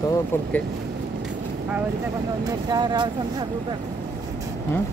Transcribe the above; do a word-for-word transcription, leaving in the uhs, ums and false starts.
Todo porque... Ahorita cuando me agarrado son salud. ¿Ah?